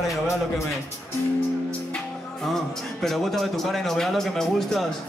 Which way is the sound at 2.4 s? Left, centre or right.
Centre.